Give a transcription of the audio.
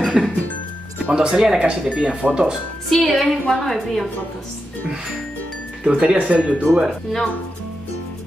Cuando salís a la calle te piden fotos. Sí, de vez en cuando me piden fotos. ¿Te gustaría ser youtuber? No.